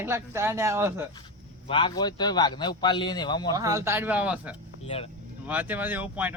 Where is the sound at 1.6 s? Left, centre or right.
Centre.